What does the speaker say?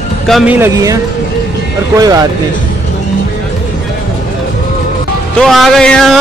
कम ही लगी हैं, पर कोई बात नहीं। तो आ गए हैं।